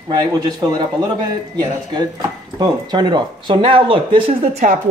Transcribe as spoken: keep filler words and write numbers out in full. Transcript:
Right, we'll just fill it up a little bit. Yeah, that's good. Boom, turn it off. So now look, this is the tap